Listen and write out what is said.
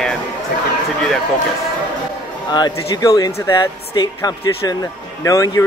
And to continue that focus. Did you go into that state competition knowing you were